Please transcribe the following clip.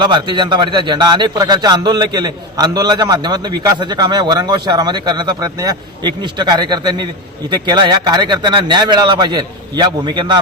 भारतीय जनता पार्टीचा झेंडा, अनेक प्रकारचे आंदोलन केले. आंदोलनाच्या माध्यमातून विकासाचे काम या वरणगाव शहरामध्ये करण्याचा प्रयत्न या एकनिष्ठ कार्यकर्त्यांनी इथे केला. या कार्यकर्त्यांना न्याय मिळाला पाहिजे या भूमिकेंना.